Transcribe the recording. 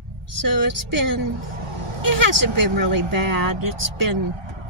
So it hasn't been really bad. It's been